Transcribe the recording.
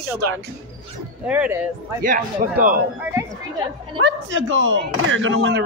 Stuck. There it is. Yes, let's go. Let's go. We're gonna win the.